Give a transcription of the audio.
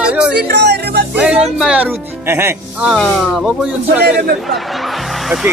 Wewe mayarudi. Ehe. Ah, babo yo. Ok.